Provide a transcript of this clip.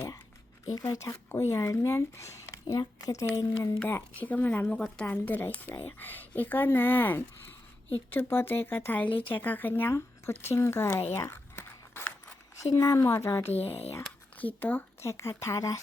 이걸 자꾸 열면 이렇게 돼 있는데 지금은 아무것도 안 들어있어요. 이거는 유튜버들과 달리 제가 그냥 붙인 거예요. 시나모롤이에요. 귀도 제가 달았어요.